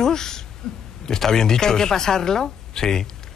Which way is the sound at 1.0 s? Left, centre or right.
Centre.